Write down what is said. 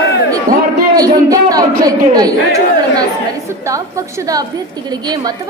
ಭಾರತೀಯ ಜನತಾ ಪಕ್ಷಕ್ಕೆ ಯೋಜನೆಗಳನ್ನು ಸ್ಮರಿಸುತ್ತಾ ಪಕ್ಷದ ಅಭ್ಯರ್ಥಿಗಳಿಗೆ ಮತವನ್ನು.